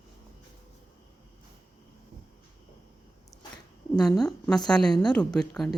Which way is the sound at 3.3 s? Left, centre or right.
Centre.